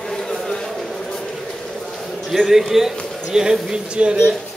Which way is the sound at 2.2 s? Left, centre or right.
Centre.